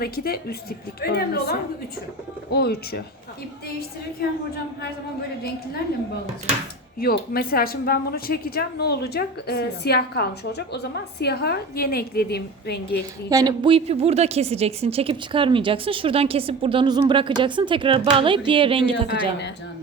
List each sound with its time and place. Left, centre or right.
1.0 s speech: left
4.2 s speech: left
7.0 s speech: left
13.3 s a woman's voice: centre